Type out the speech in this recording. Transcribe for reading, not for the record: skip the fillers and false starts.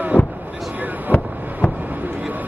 This year,